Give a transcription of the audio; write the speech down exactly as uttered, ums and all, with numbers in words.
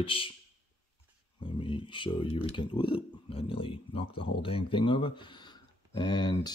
Which, let me show you again. Ooh, I nearly knocked the whole dang thing over. And